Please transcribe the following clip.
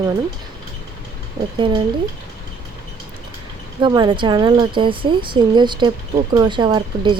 మనం. ఓకేనండి. ఇంకా మన ఛానల్ వచ్చేసి single step crochet work design.